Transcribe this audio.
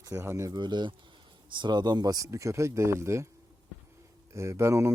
Hani böyle sıradan basit bir köpek değildi. Ben onun